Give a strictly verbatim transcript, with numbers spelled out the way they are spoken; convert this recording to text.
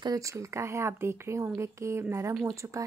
का जो छिलका है आप देख रहे होंगे कि नरम हो चुका।